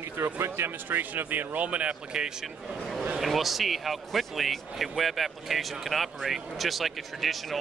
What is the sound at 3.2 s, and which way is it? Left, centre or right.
Speech, centre.